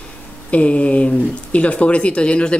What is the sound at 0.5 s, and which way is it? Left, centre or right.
Speech, left.